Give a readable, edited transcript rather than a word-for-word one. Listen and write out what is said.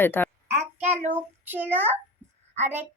একটা লোক ছিল আর।